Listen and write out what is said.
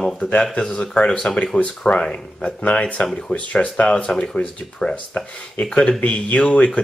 Of the deck, this is a card of somebody who is crying at night, somebody who is stressed out, somebody who is depressed. It could be you, it could